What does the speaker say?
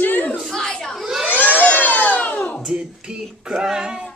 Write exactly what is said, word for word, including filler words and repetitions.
Did Pete cry?